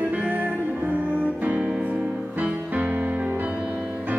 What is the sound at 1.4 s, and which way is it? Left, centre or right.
Music, right.